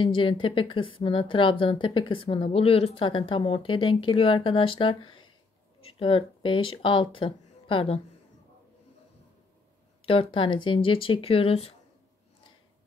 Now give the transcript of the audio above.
Zincirin tepe kısmına, trabzanın tepe kısmını buluyoruz. Zaten tam ortaya denk geliyor arkadaşlar. 3, 4, 5, 6, pardon. 4 tane zincir çekiyoruz.